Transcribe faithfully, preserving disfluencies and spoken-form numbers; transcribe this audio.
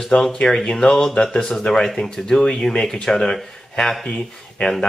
Don't care. You know that this is the right thing to do. You make each other happy, and